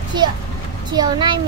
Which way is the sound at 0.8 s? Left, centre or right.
Centre.